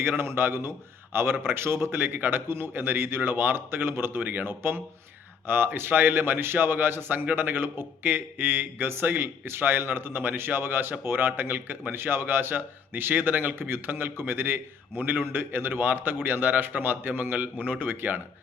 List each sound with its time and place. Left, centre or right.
0.0 s a man's voice: right